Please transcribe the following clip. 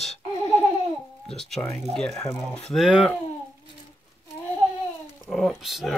Just try and get him off there. Oops, there.